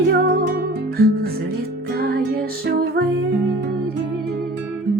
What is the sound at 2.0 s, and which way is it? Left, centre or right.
Music, right.